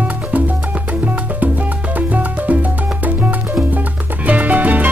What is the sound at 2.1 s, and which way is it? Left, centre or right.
Music, right.